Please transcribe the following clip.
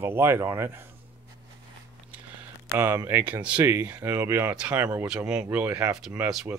A light on it and can see, and it'll be on a timer, which I won't really have to mess with.